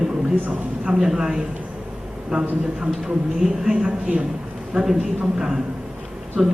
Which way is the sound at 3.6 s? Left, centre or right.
Centre.